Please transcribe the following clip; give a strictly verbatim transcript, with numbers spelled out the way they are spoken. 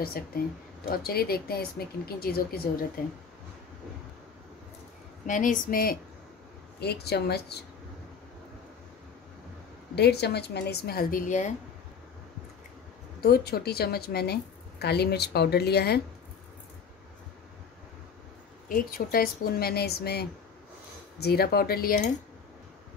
कर सकते हैं। तो अब चलिए देखते हैं इसमें किन किन चीज़ों की ज़रूरत है। मैंने इसमें एक चम्मच, डेढ़ चम्मच मैंने इसमें हल्दी लिया है, दो छोटी चम्मच मैंने काली मिर्च पाउडर लिया है, एक छोटा स्पून मैंने इसमें जीरा पाउडर लिया है।